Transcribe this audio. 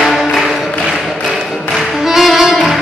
(no speech)